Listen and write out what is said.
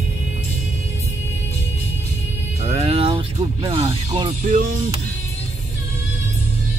Hraje nám skupina Scorpions.